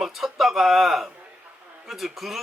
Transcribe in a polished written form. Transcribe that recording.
막 찾다가, 그치? 그릇.